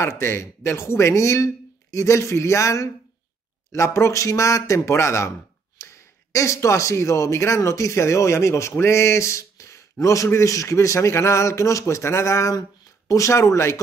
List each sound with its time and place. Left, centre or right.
0.0 s speech: left